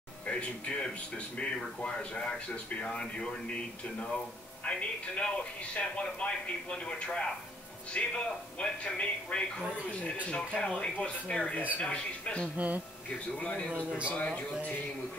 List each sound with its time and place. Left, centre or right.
0.3 s a man's voice: left
4.6 s a man's voice: left
12.5 s speech: right
13.4 s a man's voice: left
13.7 s speech: right
14.1 s a man's voice: left